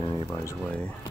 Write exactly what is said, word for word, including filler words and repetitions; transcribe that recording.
In anybody's way.